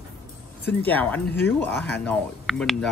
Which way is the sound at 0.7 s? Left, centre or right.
Centre.